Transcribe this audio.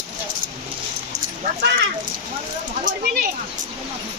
আপা, করবি নে।